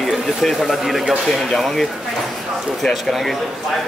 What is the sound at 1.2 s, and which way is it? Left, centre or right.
Speech, centre.